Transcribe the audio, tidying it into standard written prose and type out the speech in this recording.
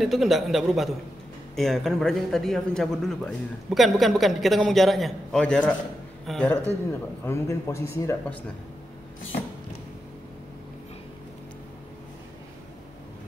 Itu kan enggak berubah tuh. Iya, kan berarti yang tadi Alvin cabut dulu, Pak, ini. Bukan. Kita ngomong jaraknya. Oh, jarak. Jarak tuh ini, Pak. Kalau mungkin posisinya tidak pas nah.